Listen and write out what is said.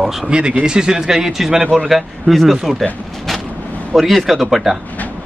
ये देखिए इसी सीरीज का ये चीज मैंने खोल रखा है, इसका सूट है और ये इसका दुपट्टा।